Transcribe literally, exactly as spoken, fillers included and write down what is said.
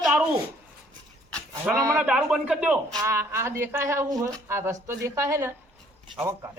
દારૂ. ચલો, મને દારૂ બંધ કરી દો. આ આ દેખાય છે આવું હે? આ રસ્તો દેખાય છે ને? હવે.